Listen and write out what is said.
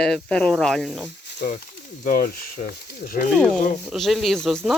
Перорально. Так, дальше. Желізо. Ну, желізо.